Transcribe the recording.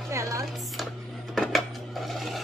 Shallots.